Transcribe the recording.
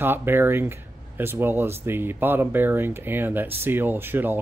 Top bearing as well as the bottom bearing and that seal should all